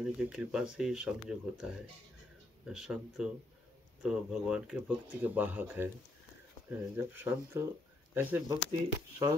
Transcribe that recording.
के कृपा से ही संयोग होता है। संत तो भगवान के भक्ति के वाहक है। जब संत ऐसे भक्ति सहज।